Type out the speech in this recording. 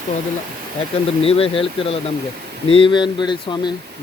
ಕೊಡೋದಿಲ್ಲ. ಯಾಕಂದ್ರೆ ನೀವೇ ಹೇಳ್ತಿರಲ್ಲ ನಮಗೆ, ನೀವೇನು ಬಿಡಿ ಸ್ವಾಮಿ.